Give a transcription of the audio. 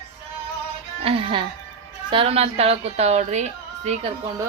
ಶರಣ್ ಅಂತ ತಳ ಕೂತಾವಳ್ರಿ ಶ್ರೀ ಕರ್ಕೊಂಡು.